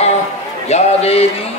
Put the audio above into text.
या देवी।